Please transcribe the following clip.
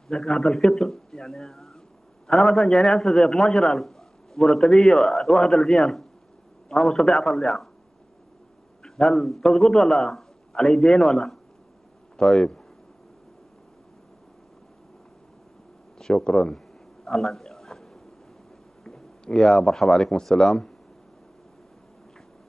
زكاة الفطر، يعني أنا مثلا جاني هسه زي 12,000، مرتبي 31,000، ما مستطيع أطلعها، هل تسقط ولا علي دين ولا؟ طيب، شكرا. الله. يا مرحبا، عليكم السلام.